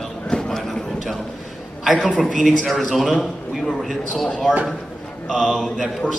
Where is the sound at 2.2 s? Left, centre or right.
Centre.